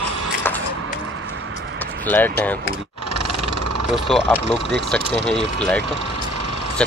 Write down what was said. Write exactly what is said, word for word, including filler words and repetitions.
Flat है पूरी। दोस्तों आप लोग देख सकते हैं ये फ्लैट।